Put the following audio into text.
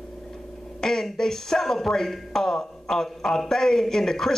And they celebrate a thing in the Christian.